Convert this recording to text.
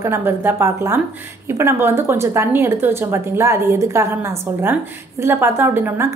நம்ம இருந்தால் பார்க்கலாம். இப்போ நம்ம வந்து கொஞ்சம் தண்ணி எடுத்து வச்சோம் பார்த்தீங்களா, அது எதுக்காகன்னு நான் சொல்கிறேன். இதில் பார்த்தோம் அப்படின்னம்னா.